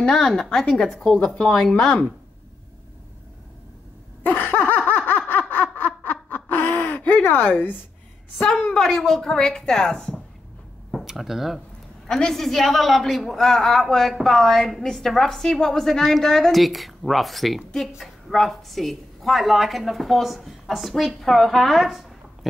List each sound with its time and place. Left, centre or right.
0.0 s speech: centre
4.2 s laughter: left
5.5 s snicker: left
7.1 s speech: left
8.6 s speech: centre
11.1 s a woman's voice: centre
12.1 s a woman's voice: centre